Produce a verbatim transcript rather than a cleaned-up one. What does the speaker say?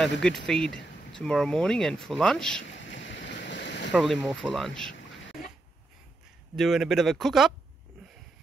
Have a good feed tomorrow morning and for lunch. Probably more for lunch. Doing a bit of a cook up.